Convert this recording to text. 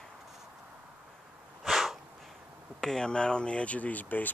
Okay, I'm out on the edge of these base.